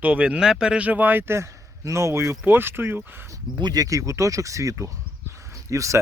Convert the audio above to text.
То ви не переживайте, Новою поштою будь-який куточок світу. І все.